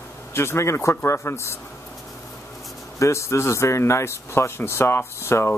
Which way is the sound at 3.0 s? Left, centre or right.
Left.